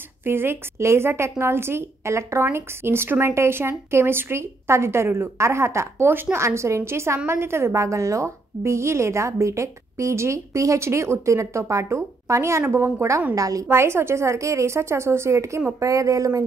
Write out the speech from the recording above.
physics, laser technology, electronics, instrumentation, chemistry తదితరులు. అర్హత: పోస్టును అనుసరించి సంబంధిత విభాగంలో బీఈ లేదా బీటెక్, పీజీ, పీహెచ్డీ ఉత్తీర్ణతతో పాటు పని అనుభవం కూడా ఉండాలి. వయసు వచ్చేసరికి రీసెర్చ్ అసోసియేట్కి 35 ఏళ్ళు.